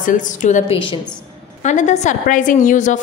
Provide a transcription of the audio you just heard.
To the patients. Another surprising use of